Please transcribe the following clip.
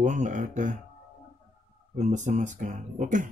Nggak ada rembes sama sekali. Oke.